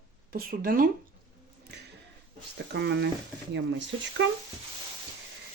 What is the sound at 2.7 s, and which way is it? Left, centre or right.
Speech, right.